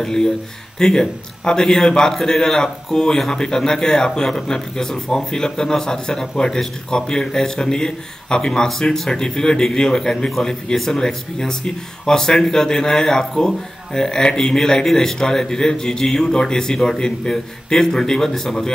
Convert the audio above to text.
Earlier, ठीक है। अब देखिए यहाँ पे बात करें अगर आपको यहाँ पे करना क्या है, आपको यहाँ पे अपना application form fill up करना और साथ ही साथ आपको attested copy attach करनी है आपकी marksheet, certificate, degree और एकेडमिक क्वालिफिकेशन और एक्सपीरियंस की, और सेंड कर देना है आपको at email ID registrar@ggu.ac.in पे टिल 21 दिसंबर। तो।